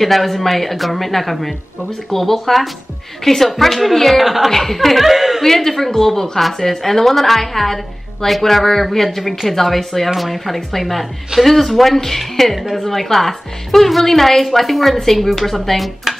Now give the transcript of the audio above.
That was in my government, not government, what was it, global class? Okay, so freshman year, we had different global classes, and the one that I had, like whatever, we had different kids obviously, I don't know why I'm trying to explain that, but there's this one kid that was in my class. It was really nice. I think we were in the same group or something.